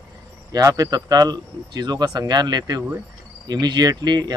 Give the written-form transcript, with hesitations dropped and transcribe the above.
यहाँ पे तत्काल चीज़ों का संज्ञान लेते हुए इमीडिएटली।